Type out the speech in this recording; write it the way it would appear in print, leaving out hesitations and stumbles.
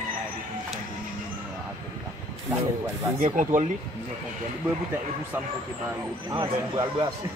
La epi pou m chanje nimewo a apèl la. Talè l pral pase. Ou gen kontwòl li? M gen kontwòl li. Bon, e poutan, e pou sa m pote ba yo. Ah, ben, m pral brase.